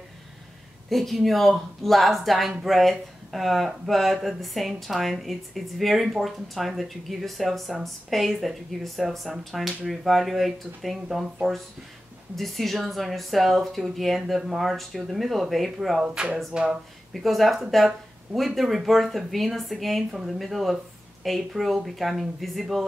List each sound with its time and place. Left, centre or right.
0.8 s speech: centre
12.4 s speech: centre
16.5 s speech: centre
17.1 s speech: centre